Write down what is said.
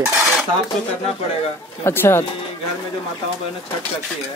साफ तो करना पड़ेगा। अच्छा, घर में जो माताओं बहनें छठ करती है।